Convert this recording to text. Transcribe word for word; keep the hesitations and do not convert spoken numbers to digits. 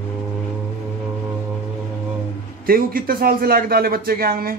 तेरे को कितने साल से लाके डाले बच्चे के आंग में?